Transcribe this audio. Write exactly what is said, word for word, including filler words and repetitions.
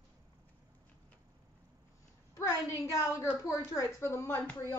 Brendan Gallagher portraits for the Montreal.